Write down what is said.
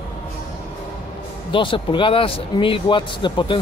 12 pulgadas, 1000 watts de potencia.